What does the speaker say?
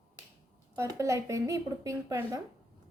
Purple అయిపోయింది, ఇప్పుడు pink పెడదాం.